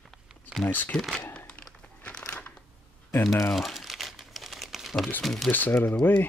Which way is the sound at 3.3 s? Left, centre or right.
Left.